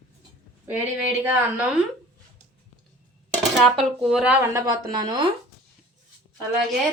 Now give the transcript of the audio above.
వేడి వేడిగా అన్నం, చేపల కూర వండబోతున్నాను. అలాగే.